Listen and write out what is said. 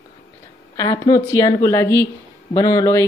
आफ्नो चिहानको लागि बनाउन लगाई।